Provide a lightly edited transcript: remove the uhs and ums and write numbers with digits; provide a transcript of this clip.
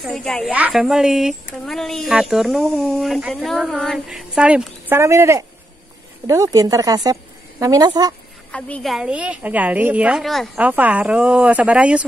Sujaya Family. Family. Hatur nuhun. Hatur nuhun. Salim, sanamina, Dek. Aduh, pinter kasep. Namina saha? Abi Gali. Gali, iya. Fahrul. Oh, Fahrul. Sabaraha yuswa?